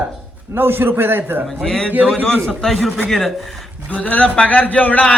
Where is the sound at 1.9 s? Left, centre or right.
Right.